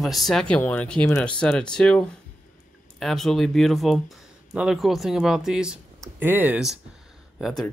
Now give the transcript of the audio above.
A second one, it came in a set of two. Absolutely beautiful. Another cool thing about these is that they're